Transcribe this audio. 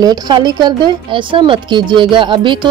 Plate खाली कर दें, ऐसा मत कीजिएगा। अभी तो।